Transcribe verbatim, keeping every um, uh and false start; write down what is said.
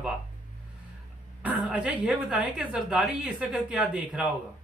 बात। अच्छा, ये बताएं कि जरदारी इस वक्त क्या देख रहा होगा?